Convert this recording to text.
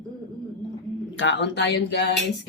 Kaon tayo, guys.